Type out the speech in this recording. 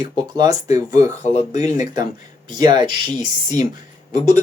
Їх покласти в холодильник там 5, 6, 7. Ви будете